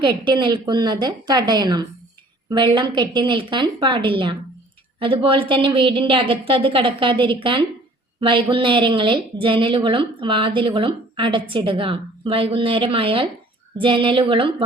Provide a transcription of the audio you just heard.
കെട്ടി നിൽക്കുന്നത് തടയണം. വെള്ളം കെട്ടി നിൽക്കാൻ പാടില്ല. അതുപോലെ തന്നെ വീടിന്റെ അകത്ത് അത് കടക്കാതിരിക്കാൻ വൈകുന്നേരങ്ങളിൽ ജനലുകളും വാതിലുകളും അടച്ചിടുക. വൈകുന്നേരമായാൽ ജനലുകളും